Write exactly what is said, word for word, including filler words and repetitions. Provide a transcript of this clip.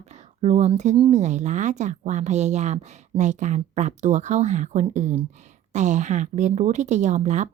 รวมถึงเหนื่อยล้าจากความพยายามในการปรับตัวเข้าหาคนอื่น แต่หากเรียนรู้ที่จะยอมรับ